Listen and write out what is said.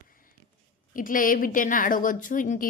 ఇట్లా ఏ బిట్ అయినా అడగొచ్చు. ఇంక.